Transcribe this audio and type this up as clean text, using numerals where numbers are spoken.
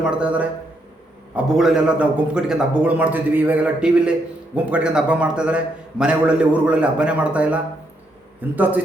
ಮಾಡ್ತಾಯಿದ್ದಾರೆ. ಹಬ್ಬಗಳಲ್ಲೆಲ್ಲ ನಾವು ಗುಂಪು ಕಟ್ಕೊಂಡು ಹಬ್ಬಗಳು ಮಾಡ್ತಿದ್ವಿ. ಇವಾಗೆಲ್ಲ ಟಿವಿಲಿ ಗುಂಪು ಕಟ್ಕೊಂಡು ಹಬ್ಬ ಮಾಡ್ತಾಯಿದ್ದಾರೆ. ಮನೆಗಳಲ್ಲಿ, ಊರುಗಳಲ್ಲಿ ಹಬ್ಬನೇ ಮಾಡ್ತಾಯಿಲ್ಲ. ಇಂಥ.